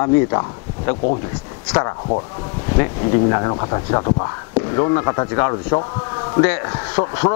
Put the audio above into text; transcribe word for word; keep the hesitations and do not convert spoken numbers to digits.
見えた。でこういうふうにしたらほらね、入り乱れの形だとかいろんな形があるでしょ。でそ、その。